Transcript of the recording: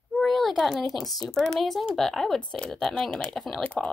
Really gotten anything super amazing, but I would say that that Magnemite definitely qualifies.